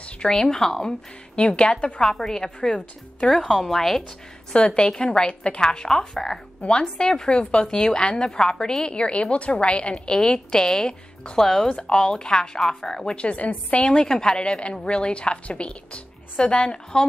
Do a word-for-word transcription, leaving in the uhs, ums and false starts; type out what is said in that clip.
Dream home, you get the property approved through HomeLight so that they can write the cash offer. Once they approve both you and the property, you're able to write an eight-day close all cash offer, which is insanely competitive and really tough to beat. So then Home